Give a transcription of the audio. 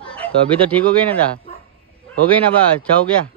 तो अभी तो ठीक हो गई ना दा? हो गई ना बा? अच्छा हो गया।